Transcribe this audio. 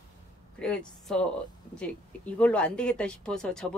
그래서 이제 이걸로 안 되겠다 싶어서.